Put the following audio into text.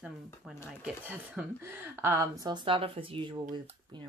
Them when I get to them. So I'll start off as usual with, you know,